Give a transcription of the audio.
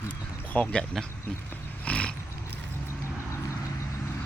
คอกใหญ่นะนี่